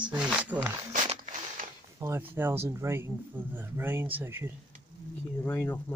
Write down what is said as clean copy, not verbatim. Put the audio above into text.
So it's got a 5,000 rating for the rain, so it should keep the rain off my